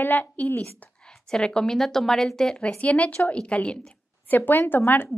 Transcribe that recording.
Y listo. Se recomienda tomar el té recién hecho y caliente. Se pueden tomar